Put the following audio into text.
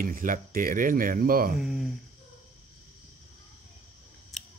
Inhlat teh reng nen maw.